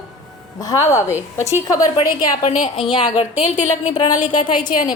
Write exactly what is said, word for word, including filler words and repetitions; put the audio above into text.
ભાવ આવે. પછી ખબર પડે કે આપણને અહીંયા આગળ તેલ તિલકની પ્રણાલિકા થાય છે અને.